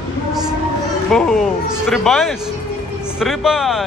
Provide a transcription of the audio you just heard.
Бум! Стрибаєш? Стрибай!